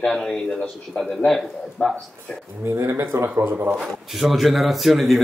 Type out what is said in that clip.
Canoni della società dell'epoca e basta. Cioè. Mi viene in mente una cosa però, ci sono generazioni di